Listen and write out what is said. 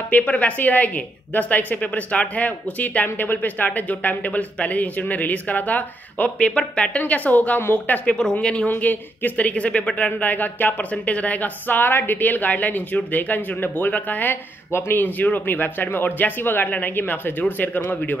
Paper वैसे ही रहेंगे, 10 तारीख से पेपर स्टार्ट है, उसी टाइम टेबल पे स्टार्ट है जो टाइम टेबल पहले इंस्टीट्यूट ने रिलीज करा था। और पेपर पैटर्न कैसा होगा, mock test paper होंगे नहीं होंगे, किस तरीके से पेपर पैटर्न रहेगा, क्या परसेंटेज रहेगा, सारा detail guideline institute देगा। इंस्टीट्यूट ने बोल रखा है वो अपनी इंस्टीट्यूट अपनी वेबसाइट में, और जैसी वह गाइडलाइन आएगी मैं आपसे जरूर शेयर करूंगा वीडियो।